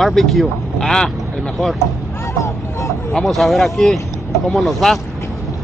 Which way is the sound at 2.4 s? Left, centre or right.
Left.